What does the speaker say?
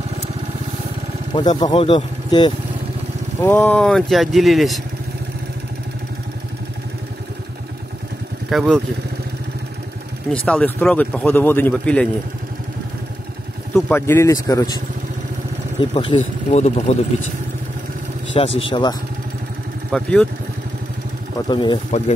Вот там, походу, те... Вон те отделились. Кобылки. Не стал их трогать, походу, воду не попили они. Тупо отделились, короче. И пошли воду, походу, пить. Сейчас, иншаллах, попьют. Потом я их подгоню.